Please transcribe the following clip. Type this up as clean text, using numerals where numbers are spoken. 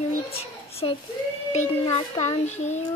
Said Big Nut Brown Heel.